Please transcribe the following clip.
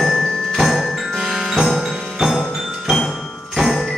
(no speech)